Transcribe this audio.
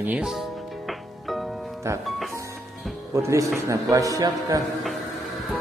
Вниз. Так, вот лестничная площадка.